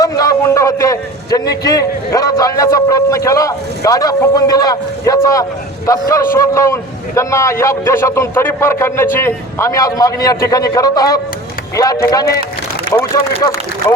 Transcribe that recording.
गावगुंड होते, ज्यांनी की घरं जाळण्याचा प्रयत्न केला, गाड्या फुकून दिल्या, याचा तत्काळ शोध लावून त्यांना या देशातून तडीपार करण्याची आम्ही आज मागणी या ठिकाणी करत आहोत. या ठिकाणी बहुजन विकास.